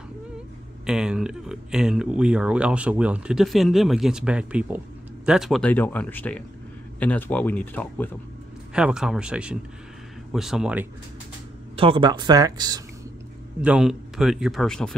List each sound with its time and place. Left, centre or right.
0.8 s speech: centre
8.7 s speech: centre
11.7 s speech: right
13.6 s speech: centre